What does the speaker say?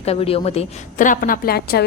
एका व्हिडिओमध्ये. तर आपण आपल्या आजच्या